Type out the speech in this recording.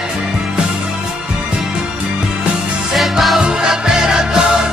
Se paura per.